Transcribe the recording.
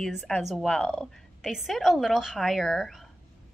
As well. They sit a little higher.